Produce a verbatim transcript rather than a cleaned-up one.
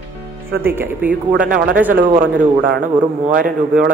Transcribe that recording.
ശ്രദ്ധിക്കുക, ഇപ്പോൾ ഈ കൂട് തന്നെ വളരെ ചിലവ് കുറഞ്ഞൊരു കൂടാണ്. വെറും മൂവായിരം രൂപയോളം.